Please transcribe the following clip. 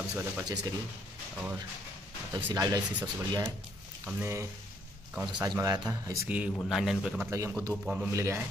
इसको परचेज़ करिए और मतलब सिलाई उलाई इसकी सबसे बढ़िया है। हमने कौन सा साइज़ मंगाया था इसकी, वो 99 रुपये का, मतलब कि हमको 2 कॉम्बो मिल गया है।